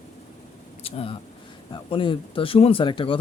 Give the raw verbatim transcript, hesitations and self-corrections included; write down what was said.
উনি তো সুমন স্যার একটা কথা।